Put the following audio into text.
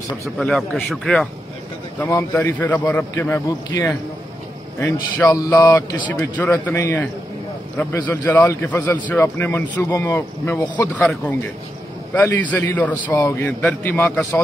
सबसे पहले आपका शुक्रिया। तमाम तारीफ़ रब और रब के महबूब की हैं। इंशाअल्लाह किसी भी जुर्रत नहीं है, रब ज़ुल जलाल के फजल से अपने मंसूबों में वो खुद गर्क होंगे। पहले ही जलील और रसवा हो गए। धरती माँ का।